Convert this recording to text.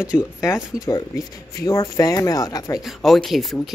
To fast food stories for your fan mail. That's right. Okay, so we can.